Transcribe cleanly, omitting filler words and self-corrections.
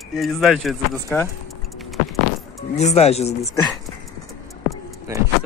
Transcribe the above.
Я не знаю, что это за доска. Не знаю, что за доска.